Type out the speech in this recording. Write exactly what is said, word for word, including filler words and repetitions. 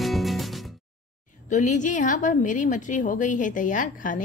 तो लीजिए, यहाँ पर मेरी मठरी हो गई है तैयार खाने।